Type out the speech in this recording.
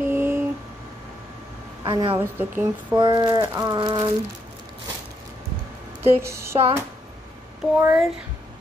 And I was looking for this chalkboard.